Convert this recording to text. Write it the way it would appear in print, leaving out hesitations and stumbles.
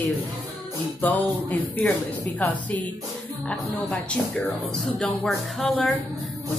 You bold and fearless, because see, I don't know about you girls who don't wear color.